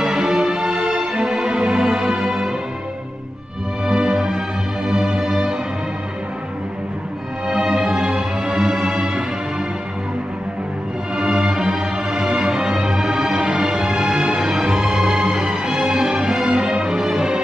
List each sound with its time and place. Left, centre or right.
0.0 s music: centre
3.8 s music: centre
7.4 s music: centre
11.1 s music: right